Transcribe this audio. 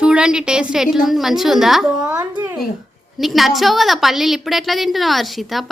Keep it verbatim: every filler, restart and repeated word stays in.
చూడండి టేస్ట్ ఎట్లుంది, మంచిగా ఉందా? నీకు నచ్చవు కదా పల్లీలు, ఇప్పుడు ఎట్లా తింటున్నావు హర్షిత?